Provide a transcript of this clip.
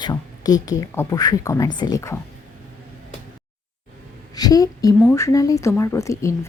কে কে অবশ্যই কমেন্টসে লেখো। সে ইমোশনালি তোমার প্রতি।